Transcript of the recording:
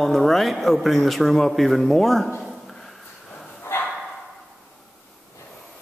On the right, opening this room up even more.